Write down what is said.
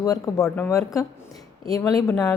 Work, bottom work. ایہہ والے بنارسی۔